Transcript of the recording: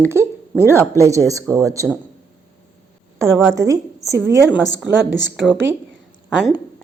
మీరు అప్లై చేసుకోవచ్చును. తర్వాతది severe muscular dystrophy and.